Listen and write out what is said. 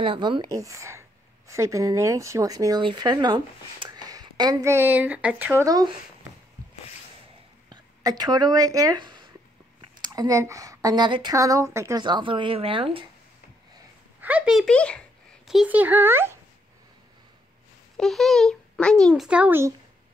One of them is sleeping in there, and she wants me to leave her alone. And then a turtle right there. And then another tunnel that goes all the way around. Hi, baby. Can you say hi? Say hey, my name's Zoe.